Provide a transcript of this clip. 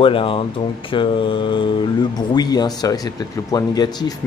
Voilà, hein, donc le bruit, hein, c'est vrai que c'est peut-être le point négatif.